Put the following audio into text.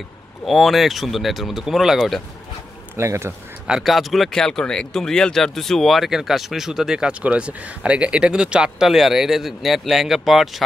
অনেক সুন্দর নেটের মধ্যে, কোমরও লাগাও এটা লেহেঙ্গাটা। আর কাজগুলো খেয়াল করেন, একদম real zardozi work and Kashmiri সুতা দিয়ে কাজ করা হয়েছে। আর এটা কিন্তু চারটা লেয়ার, এটা নেট লেহেঙ্গা পার্ট।